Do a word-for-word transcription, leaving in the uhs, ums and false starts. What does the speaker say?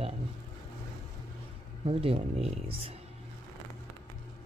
Done. We're doing these.